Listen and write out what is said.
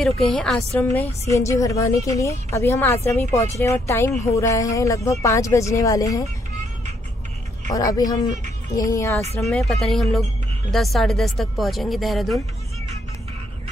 रुके हैं आश्रम में सीएनजी भरवाने के लिए। अभी हम आश्रम ही पहुंच रहे हैं और टाइम हो रहा है लगभग 5 बजने वाले हैं। और अभी हम यहीं आश्रम में, पता नहीं हम लोग 10 साढ़े 10 तक पहुंचेंगे देहरादून।